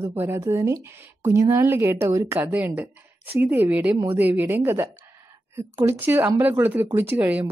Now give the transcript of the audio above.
അതുപോരാത്തതിന് കുഞ്ഞുനാളിൽ കേട്ട ഒരു കഥയുണ്ട്, ശ്രീദേവിയുടെയും മൂദേവിയുടെയും കഥ. കുളിച്ച് അമ്പലക്കുളത്തിൽ കുളിച്ച് കഴിയുമ്പോൾ.